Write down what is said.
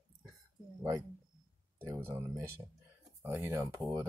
Like they was on a mission. Oh, he done pulled.